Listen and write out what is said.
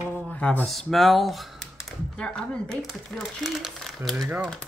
Have a smell. They're oven baked with real cheese. There you go.